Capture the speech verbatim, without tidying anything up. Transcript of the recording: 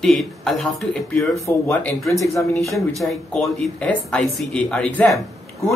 State, I'll have to appear for one entrance examination, which I call it as I C A R exam. Cool.